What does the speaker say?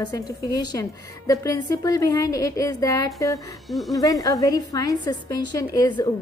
Centrifugation. The principle behind it is that when a very fine suspension is